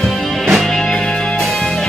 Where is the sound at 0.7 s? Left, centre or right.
Centre.